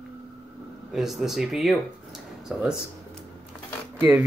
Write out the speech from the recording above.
Is the CPU. So let's give